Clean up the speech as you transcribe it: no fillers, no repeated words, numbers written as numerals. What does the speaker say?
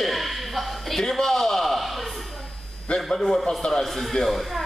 3 балла. Теперь болевой постарайся сделать.